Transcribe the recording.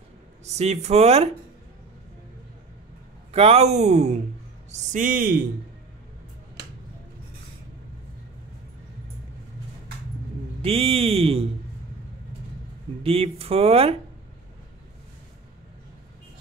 C for cow, C. D, D for.